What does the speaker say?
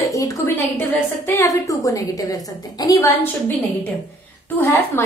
8 को भी नेगेटिव रख सकते हैं या फिर 2 को नेगेटिव रख सकते हैं। Any one should be negative to have.